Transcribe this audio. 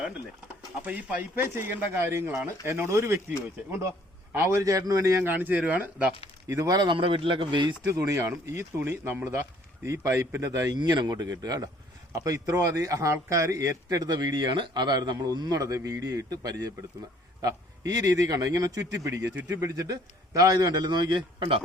കണ്ടില്ലേ? അപ്പൊ ഈ പൈപ്പേ ചെയ്യേണ്ട കാര്യങ്ങളാണ് എന്നോട് ഒരു വ്യക്തി ചോദിച്ചത്. കൊണ്ടുവാ, ആ ഒരു ചേട്ടന് വേണ്ടി ഞാൻ കാണിച്ചു തരുവാണ്. ദാ ഇതുപോലെ നമ്മുടെ വീട്ടിലൊക്കെ വേസ്റ്റ് തുണി കാണും. ഈ തുണി നമ്മളിതാ ഈ പൈപ്പിന്റെ ദാ ഇങ്ങനെ അങ്ങോട്ട് കെട്ടുക കേട്ടോ. അപ്പൊ ഇത്ര അധികം ആൾക്കാർ ഏറ്റെടുത്ത വീഡിയോ ആണ്. അതാണ് നമ്മൾ ഒന്നുകൂടെ വീഡിയോ ഇട്ട് പരിചയപ്പെടുത്തുന്നത്. ഈ രീതി കണ്ടോ, ഇങ്ങനെ ചുറ്റി പിടിക്കുക. ചുറ്റി പിടിച്ചിട്ട് ദാ ഇത് കണ്ടല്ലേ, നോക്കിയേ കണ്ടോ.